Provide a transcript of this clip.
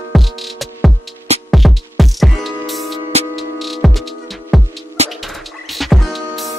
(no speech)